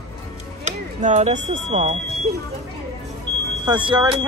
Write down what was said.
No, that's too small. Plus you already